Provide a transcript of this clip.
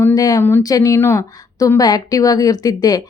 ಮುಂಚೆ ನೀನು ತುಂಬ ಆ್ಯಕ್ಟಿವ್ ಆಗಿ ಇರ್ತಿದ್ದೆ.